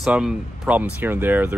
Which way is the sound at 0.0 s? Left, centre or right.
Centre.